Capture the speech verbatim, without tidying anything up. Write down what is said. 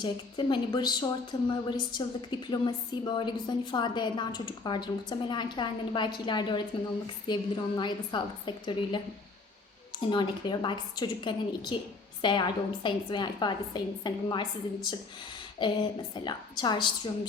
Diyecektim. Hani barış ortamı, barışçıllık, diplomasi böyle güzel ifade eden çocuklardır. Muhtemelen kendini belki ileride öğretmen olmak isteyebilir onlar ya da sağlık sektörüyle. Hani örnek veriyorum. Belki siz çocukken hani iki ise eğer doğum sayınız veya ifade sayınız, hani bunlar sizin için e, mesela çağrıştırıyormuş.